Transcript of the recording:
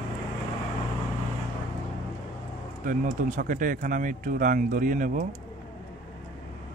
তো নতুন সকেটে এখানে আমি একটু রাং ধরিয়ে নেব।